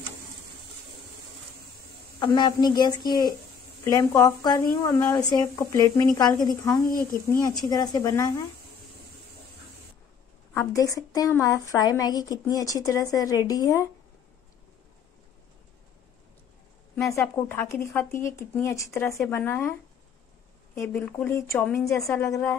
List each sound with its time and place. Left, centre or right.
2.1 s speech: centre
10.5 s speech: centre
16.9 s speech: centre
20.7 s speech: centre